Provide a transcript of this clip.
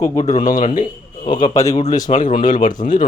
ఒక్కొక్క గుడ్డు 200 అండి. ఒక 10 గుడ్లు ఇసిన వాళ్ళకి 2000 పడుతుంది.